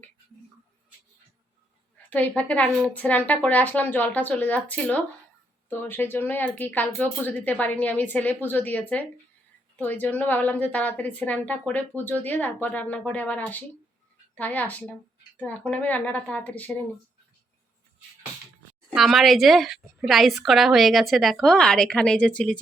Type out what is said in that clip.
তো এই ফাঁকে স্নানটা করে আসলাম, জলটা চলে যাচ্ছিল, তো সেই জন্যই আর কি। কালকেও পুজো দিতে পারিনি আমি, ছেলে পুজো দিয়েছে, তো ওই জন্য ভাবলাম যে তাড়াতাড়ি স্নানটা করে পুজো দিয়ে তারপর রান্নাঘরে আবার আসি, তাই আসলাম। তো এখন আমি রান্নাটা তাড়াতাড়ি সেরে নিই। আমার এই যে রাইস করা হয়ে গেছে দেখো, আর এখানে এই যে চিলি।